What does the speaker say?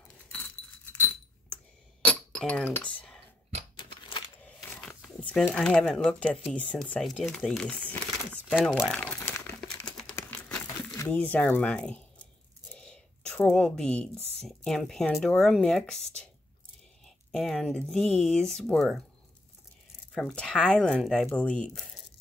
And it's been, I haven't looked at these since I did these. It's been a while. These are my Trollbeads and Pandora mixed. And these were from Thailand, I believe.